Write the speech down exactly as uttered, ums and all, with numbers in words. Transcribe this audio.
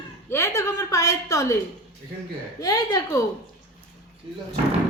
এই দেখো আমার পায়ের তলে, এই দেখো।